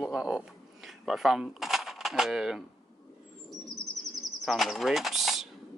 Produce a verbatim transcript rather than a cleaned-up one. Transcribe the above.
Look that up. But I found um, found the ribs.